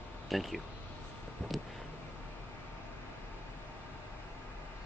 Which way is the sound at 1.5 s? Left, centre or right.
Centre.